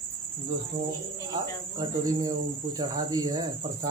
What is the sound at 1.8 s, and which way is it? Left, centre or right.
Speech, centre.